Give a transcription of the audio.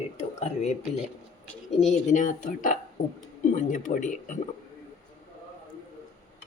ഇട്ടു കറിവേപ്പില. ഇനി ഇതിനകത്തോട്ട് ഉപ്പ് മഞ്ഞൾപ്പൊടി ഇടണം.